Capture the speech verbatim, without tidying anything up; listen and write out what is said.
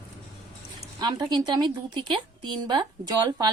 আমটা কিন্তু আমি দু থেকে তিনবার জল পাল্টে।